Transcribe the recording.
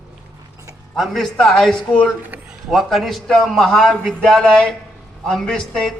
अंबिस्ता high school व कनिष्ठ महाविद्यालय अंबिस्ते.